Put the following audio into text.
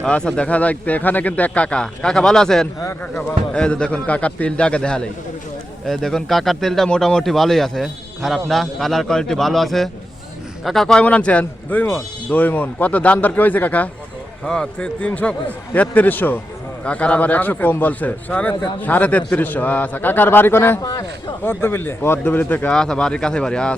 আচ্ছা, দেখা যায় তো এখানে কিন্তু এক কাকা। কাকা ভালো আছেন? হ্যাঁ কাকা, ভালো। এই যে দেখুন কাকার তেলটাকে দেখালেই। এই দেখুন কাকার তেলটা মোটামুটি ভালোই আছে, খারাপ না, কালার কোয়ালিটি ভালো আছে। কাকা কয় মন আনছেন? 2 মন। 2 মন। কত দাম দর কি হয়েছে কাকা? হ্যাঁ, 300। 3300। কাকার আবার 100 কম বলছে। 3350। আচ্ছা, কাকার বাড়ি কোনে? পদ্মবিলি। পদ্মবিলি থেকে। আচ্ছা, বাড়ির কাছে বাড়ি। আচ্ছা।